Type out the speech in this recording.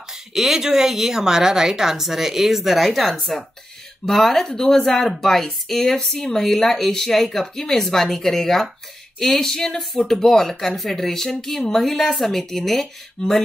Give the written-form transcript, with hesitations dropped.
ए जो है ये हमारा राइट आंसर है, A is the right answer. Bharat 2022 AFC महिला एशियाई कप की मेजबानी करेगा। Asian football confederation की महिला समिति ने।